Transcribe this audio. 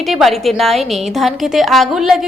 কেটে বাড়িতে না এনে ধান খেতে আগুন লাগিয়ে।